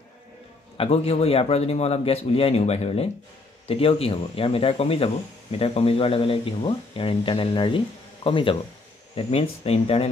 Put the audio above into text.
আকৌ কি হ'ব? ইয়াৰ পৰা যদি মই অলপ গেছ উলিয়াই নিওঁ বাহিৰলৈ, তেতিয়াও কি হ'ব? ইয়াৰ মেটাৰ কমি যাব। মেটাৰ কমি যোৱাৰ লগে লগে কি হ'ব? ইয়াৰ ইণ্টাৰনেল এনাৰ্জি কমি যাব। That means the internal